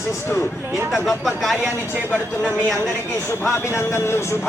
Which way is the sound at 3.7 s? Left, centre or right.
Left.